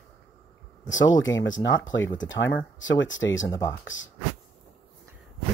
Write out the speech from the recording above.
The solo game is not played with the timer, so it stays in the box. The